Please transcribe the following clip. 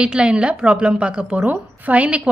லைனில் ப்ராப்ளம் பார்க்க போகிறோம். Find the